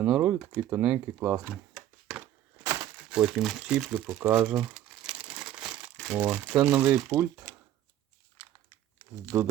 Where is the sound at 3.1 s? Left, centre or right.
Centre.